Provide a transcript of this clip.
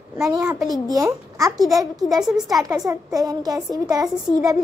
मैंने यहाँ पे लिख दिया है। आप किधर किधर से भी स्टार्ट कर सकते हैं, यानी कैसे भी तरह से सीधा भी।